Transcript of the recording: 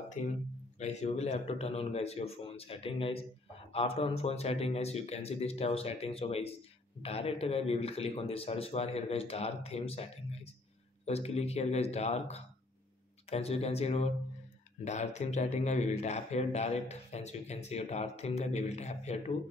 Theme guys, you will have to turn on guys your phone setting guys. After on phone setting guys, you can see this type of setting. So guys, direct guys, we will click on the search bar here guys, dark theme setting guys. So just click here guys, dark. Friends, you can see dark theme setting guys, we will tap here direct. Friends, you can see your dark theme guys, we will tap here to.